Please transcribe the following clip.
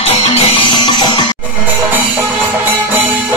(no speech)